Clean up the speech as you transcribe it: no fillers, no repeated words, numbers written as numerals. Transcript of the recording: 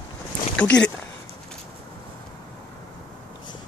Go get it.